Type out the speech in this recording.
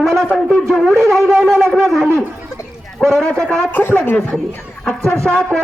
तुम्हाला सांगते, जेवढी घाईघाईनं लग्न झाली, कोरोनाच्या काळात खूप लग्न झाली अक्षरशः.